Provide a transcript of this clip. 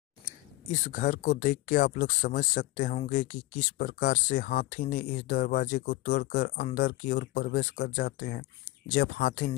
इस घर को देख के आप लोग समझ सकते होंगे कि किस प्रकार से हाथी ने इस दरवाजे को तोड़कर अंदर की ओर प्रवेश कर जाते हैं। जब हाथी।